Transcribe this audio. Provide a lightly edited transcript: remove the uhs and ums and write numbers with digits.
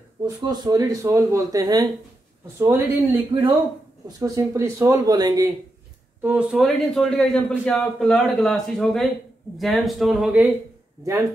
उसको solid sol बोलते हैं। Solid in liquid हो उसको सिंपली सोल बोलेंगे। तो solid in solid का एग्जांपल क्या, कलर्ड ग्लासेस हो गए, जैम स्टोन हो गए। जैम।